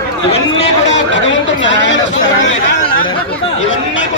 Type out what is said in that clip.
ఇవన్నీ కూడా భగవంతుడు నారాయణ స్వరూపమే. ఇవన్నీ.